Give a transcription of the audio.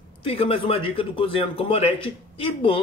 Fica mais uma dica do Cozinhando com Moretti e bom